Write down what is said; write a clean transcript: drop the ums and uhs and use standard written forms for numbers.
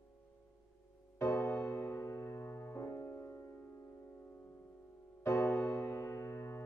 (no speech)